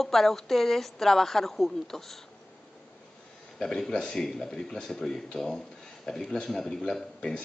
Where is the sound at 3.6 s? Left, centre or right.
Centre.